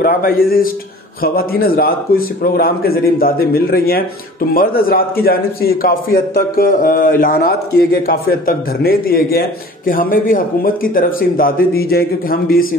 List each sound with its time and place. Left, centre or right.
0.0 s speech: left